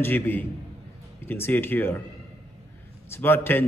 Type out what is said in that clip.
GB. You can see it here. It's about 10